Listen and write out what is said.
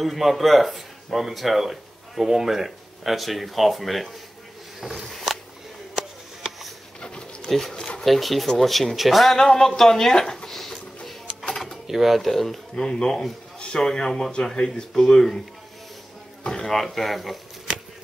Lose my breath momentarily for 1 minute. Actually, half a minute. Thank you for watching Chess. No, I'm not done yet. You are done. No, I'm not. I'm showing how much I hate this balloon. Right there, but.